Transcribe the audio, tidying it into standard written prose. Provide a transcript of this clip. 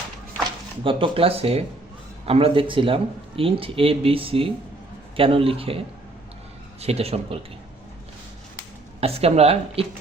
গত ক্লাসে আমরা দেখছিলাম int ABC কেন লিখে সেটা সম্পর্কে। আজকে আমরা।